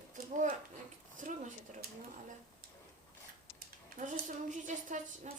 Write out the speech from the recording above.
To było, jak trudno się to robiło, ale... No, że musicie stać na